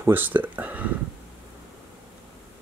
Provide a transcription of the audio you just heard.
Twist it.